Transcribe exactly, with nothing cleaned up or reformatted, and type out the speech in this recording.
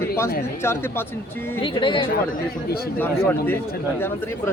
पाच ते चार ते पाच इंची उंची वाढते, लांबी वाढते आणि त्यानंतर ही.